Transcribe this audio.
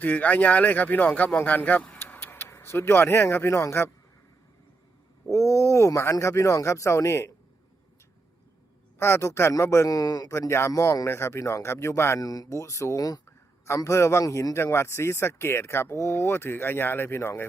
ถืออาญาเลยครับพี่น้องครับมองหันครับ สุดยอดแห้งครับพี่น้องครับ โอ้หมานครับพี่น้องครับเช้านี้ พาทุกท่านมาเบิงเพิ่นยามมองนะครับ พี่น้องครับอยู่บ้านบุสูง อำเภอวังหินจังหวัดศรีสะเกษครับโอ้ถืออาญาเลยพี่น้องเลย